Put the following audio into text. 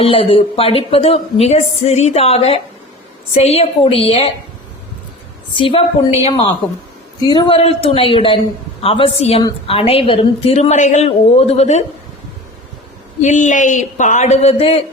அல்லது படிப்பது மிக சிறிதாக செய்யக்கூடிய சிவபுண்ணியம் ஆகும். திருவருள் துணையுடன் அவசியம் அனைவரும் திருமறைகள் ஓதுவது இல்லை பாடுவது.